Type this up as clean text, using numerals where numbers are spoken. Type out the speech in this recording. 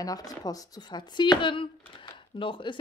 Weihnachtspost zu verzieren. Noch ist